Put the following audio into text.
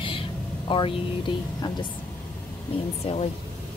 R-U-U-D. I'm just being silly.